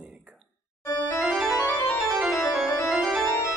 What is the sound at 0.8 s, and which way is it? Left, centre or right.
Music, left.